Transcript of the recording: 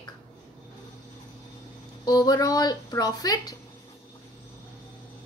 Overall profit.